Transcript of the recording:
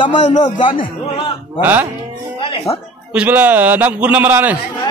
जम्मै लो जाने। हाँ? हाँ? उस बेला नाम गुरु नम्बर आने।